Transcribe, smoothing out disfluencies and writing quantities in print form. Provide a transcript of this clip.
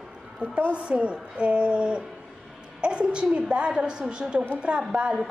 Então, assim, essa intimidade, ela surgiu de algum trabalho.